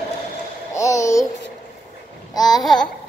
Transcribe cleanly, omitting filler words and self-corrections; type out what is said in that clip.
A.